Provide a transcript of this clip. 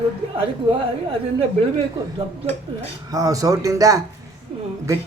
ಅದಕ್ಕೆ ಅದರಿಂದ ಬೀಳಬೇಕು ದಪ್ಪ ದಪ್ಪ. ಹಾಂ, ಸೌಟಿಂದ. ಗಟ್ಟಿ.